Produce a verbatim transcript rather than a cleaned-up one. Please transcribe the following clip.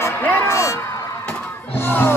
Hit him!